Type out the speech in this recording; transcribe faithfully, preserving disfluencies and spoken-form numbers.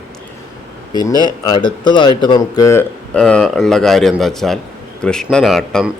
പിന്നെ അടുത്തതായിട്ട് നമുക്ക് ഉള്ള കാര്യം എന്താ വെച്ചാൽ കൃഷ്ണനാട്ടം.